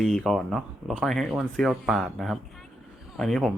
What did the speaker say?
ก่อนเนาะแล้วค่อยให้อ้วนเสี้ยวปาดนะครับ อันนี้ผม